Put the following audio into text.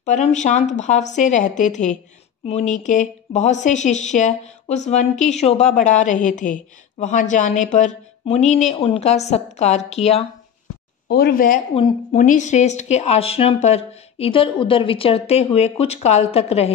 परम शांत भाव से रहते थे। मुनि के बहुत से शिष्य उस वन की शोभा बढ़ा रहे थे। वहां जाने पर मुनि ने उनका सत्कार किया और वह उन मुनि श्रेष्ठ के आश्रम पर इधर उधर विचरते हुए कुछ काल तक रहे।